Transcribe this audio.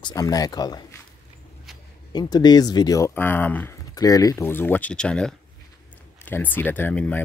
I'm Nykal. In today's video, clearly those who watch the channel can see that I'm in my